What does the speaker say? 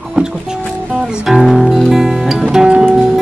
আওয়াজ করছো? একদম আওয়াজ করবে না।